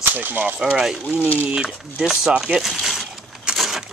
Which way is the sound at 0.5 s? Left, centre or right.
Centre.